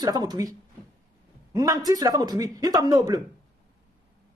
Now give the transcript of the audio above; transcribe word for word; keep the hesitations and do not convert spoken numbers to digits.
Sur la femme autrui. Mentir sur la femme autrui. Une femme noble.